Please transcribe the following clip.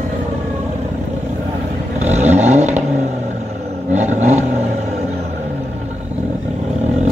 (no speech)